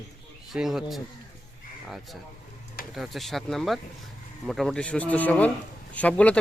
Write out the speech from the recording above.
সিং হচ্ছে। আচ্ছা, এটা হচ্ছে 7 নাম্বার। মোটামুটি সুস্থ সবল সবগুলো।